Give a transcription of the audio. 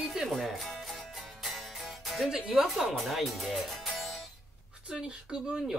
いてもね、全然違和感はないんで、普通に弾く分には。